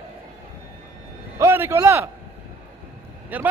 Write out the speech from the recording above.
¡Oye, Nicolás! Mi hermano.